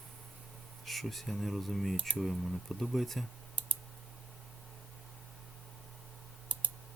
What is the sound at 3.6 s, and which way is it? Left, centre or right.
Clicking, right.